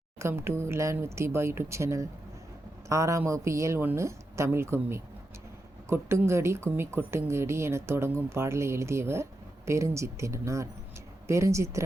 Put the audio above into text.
Welcome to learn with Deepa YouTube channel. ஆறாம் வகுப்பு இயல் 1 தமிழ் கும்மி. கொட்டுங்கடி கும்மி கொட்டுங்கடி என தொடங்கும் பாடலை எழுதியவர் பெருஞ்சித்திரனார்.